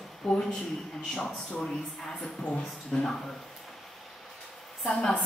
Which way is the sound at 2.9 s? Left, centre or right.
Centre.